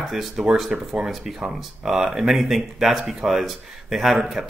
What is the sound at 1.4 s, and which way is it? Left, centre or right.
Speech, centre.